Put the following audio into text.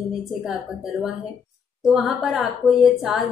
नीचे का आपका तलवा है, तो वहां पर आपको ये 4।